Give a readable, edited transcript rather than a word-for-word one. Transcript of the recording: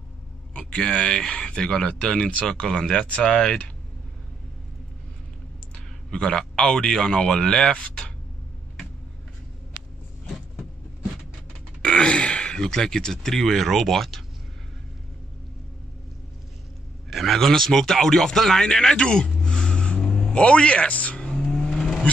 Okay, they got a turning circle on that side. We got an Audi on our left. Looks like it's a three-way robot. Am I gonna smoke the Audi off the line? And I do. Oh yes.